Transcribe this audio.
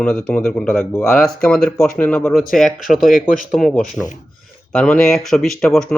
না যে তোমাদের কোনটা লাগবে। আর আজকে আমাদের প্রশ্নের নাম্বার হচ্ছে 121তম প্রশ্ন, তার মানে 120টা প্রশ্ন।